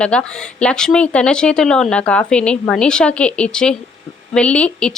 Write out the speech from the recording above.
లక్ష్మి తన చేతిలో ఉన్న కాఫీని మనీషాకి ఇచ్చి వెళ్ళి.